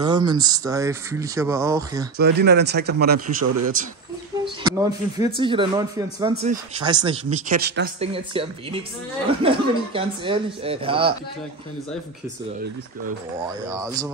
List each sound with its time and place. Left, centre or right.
0.0 s speech: centre
2.1 s speech: right
4.6 s speech: centre
13.7 s speech: centre